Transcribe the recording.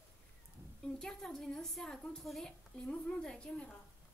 Une carte Arduino sert à contrôler les mouvements de la caméra.